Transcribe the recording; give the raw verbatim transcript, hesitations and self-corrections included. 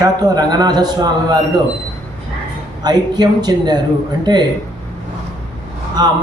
సాక్షాత్తు రంగనాథ స్వామి వారిలో ఐక్యం చెందారు. అంటే ఆ.